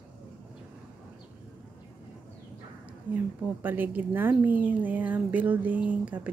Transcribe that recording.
Ayan po, paligid namin. Ayan, building, kapit.